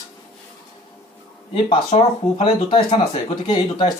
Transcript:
এই 5ৰ সোঁফালে দুটা স্থান আছে, গতিকে এই দুটা।